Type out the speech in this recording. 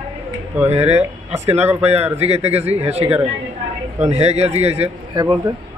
তো হেরে আজকে নাগল পাইয়া আর জিগাইতে গেছি, হে শিকার হয়নি। তখন হে গিয়া জিগাইছে। হ্যাঁ বলতে?